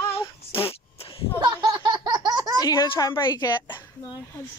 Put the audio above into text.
Are you going to try and break it? No.